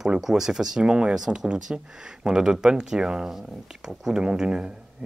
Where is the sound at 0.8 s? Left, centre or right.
Right.